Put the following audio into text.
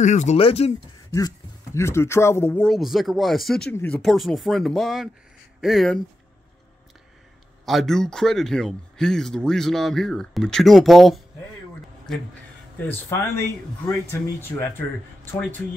Here's the legend. Used to travel the world with Zecharia Sitchin. He's a personal friend of mine, and I do credit him. He's the reason I'm here. What you doing, Paul? Hey, we're good. It's finally great to meet you after 22